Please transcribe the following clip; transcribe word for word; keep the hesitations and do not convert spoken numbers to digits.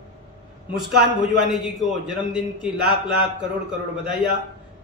मुस्कान भोजवानी जी को जन्मदिन की लाख लाख करोड़ करोड़ बधाइयाँ।